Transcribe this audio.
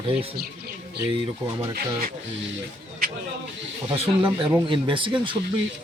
পাঠিয়েছেন, এইরকম আমার একটা কথা শুনলাম এবং investigation should be.